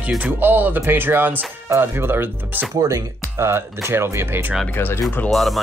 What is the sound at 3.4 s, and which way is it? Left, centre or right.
Speech, right.